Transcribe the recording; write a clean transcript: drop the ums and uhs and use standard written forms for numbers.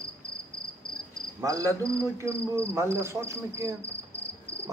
Malladummikin bu, malla sochmikin?